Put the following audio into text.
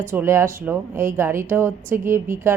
চলে আসলো। এই গাড়িটা হচ্ছে গিয়ে।